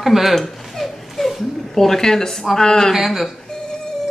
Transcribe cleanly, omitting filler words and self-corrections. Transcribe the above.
Committed. Pulled a Candace. I pulled a Candace.